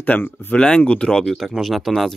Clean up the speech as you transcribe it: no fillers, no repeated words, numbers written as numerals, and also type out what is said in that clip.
Wylęgu drobiu, tak można to nazwać.